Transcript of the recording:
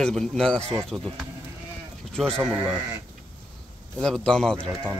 Bu nə sortudur? Görsən bunları. Elə bir danadırlar, dana.